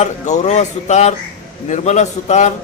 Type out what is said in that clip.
Gaurava Sutar, Nirmala Sutar.